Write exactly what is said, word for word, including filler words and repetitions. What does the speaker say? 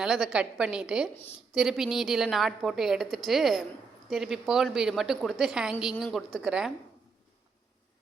அதை கட் பண்ணிவிட்டு திருப்பி நீடியில் நாட் போட்டு எடுத்துகிட்டு திருப்பி பேர்ல் பீடு மட்டும் கொடுத்து ஹேங்கிங்கும் கொடுத்துக்கிறேன்.